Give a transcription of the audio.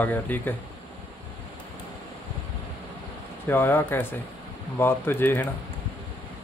गया, ठीक है। ये आया कैसे, बात तो ये है ना।